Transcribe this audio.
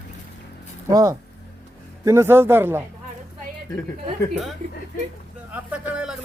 हा, तिने सहज धरला. आता कळायला लागलं.